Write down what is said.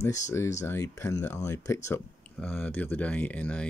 This is a pen that I picked up the other day in a